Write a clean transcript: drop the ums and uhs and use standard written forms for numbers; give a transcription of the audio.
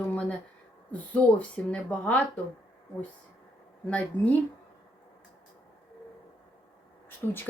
У мене зовсім небагато. Ось на дні штучка.